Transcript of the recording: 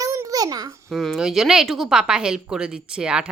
উঠবে না। ওই জন্য এটুকু পাপা হেল্প করে দিচ্ছে আঠা।